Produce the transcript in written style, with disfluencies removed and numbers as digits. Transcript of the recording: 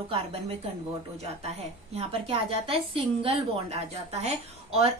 Carbon में convert हो जाता है। यहाँ पर क्या आ जाता है, सिंगल बॉन्ड आ जाता है। और